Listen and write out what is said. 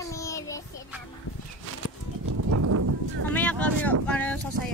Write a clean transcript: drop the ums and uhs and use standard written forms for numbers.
Mamaya kami ano sasayaw.